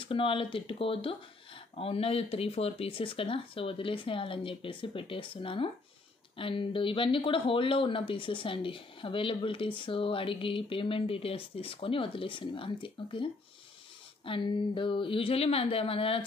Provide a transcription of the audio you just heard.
తీసుకున్న వాళ్ళు తిట్టుకోవద్దు, ఉన్నది 3-4 పీసెస్ కదా, సో వదిలేసేయాలని చెప్పేసి పెట్టేస్తున్నాను. అండ్ ఇవన్నీ కూడా హోల్డ్లో ఉన్న పీసెస్ అండి. అవైలబిలిటీస్ అడిగి పేమెంట్ డీటెయిల్స్ తీసుకొని వదిలేసాను అంతే. Okay. And usually మన